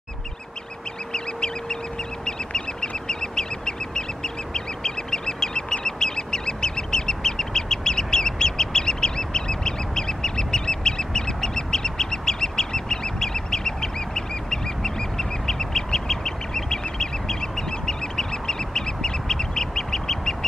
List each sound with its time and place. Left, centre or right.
1.1 s bird: left
2.2 s duck: left